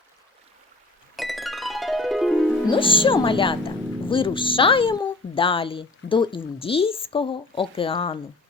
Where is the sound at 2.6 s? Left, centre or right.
Centre.